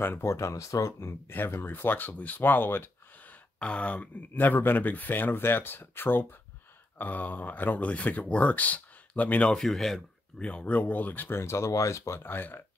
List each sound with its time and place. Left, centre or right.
0.0 s speech: left
3.5 s speech: centre; by 12.2 s left
12.2 s speech: left